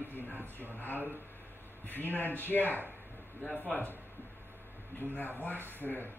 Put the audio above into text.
Multinațional financiar. De afaceri. Dumneavoastră.